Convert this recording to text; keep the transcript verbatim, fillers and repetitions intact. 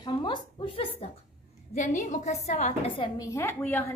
الحمص والفستق، ذني مكسرات اسميها وياها.